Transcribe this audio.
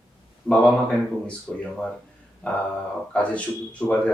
বাবা মাকে আমি খুব মিস করি। আমার কাজের সুবাদে।